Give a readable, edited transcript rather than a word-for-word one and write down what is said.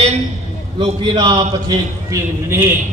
Loupina Pathen pe in ahi.